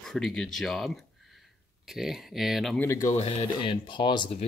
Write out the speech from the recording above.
Pretty good job. Okay, and I'm gonna go ahead and pause the video.